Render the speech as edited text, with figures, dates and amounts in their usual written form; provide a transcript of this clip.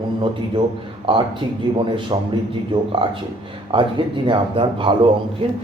উন্নতি যোগ, আর্থিক জীবনের সমৃদ্ধি যোগ আছে। আজকের দিনে আপনার ভালো অঙ্কের।